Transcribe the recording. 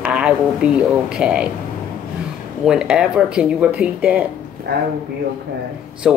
I will be okay. Whenever, can you repeat that? I will be okay. So